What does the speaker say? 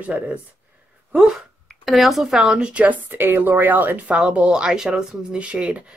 That is. Whew. And then I also found just a L'Oreal Infallible eyeshadow. This one's in the shade